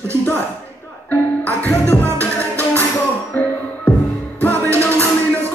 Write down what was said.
What you thought? I come through my blood like a Rico. Popping no.